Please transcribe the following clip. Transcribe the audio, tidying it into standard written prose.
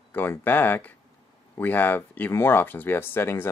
Going back, we have even more options. We have settings.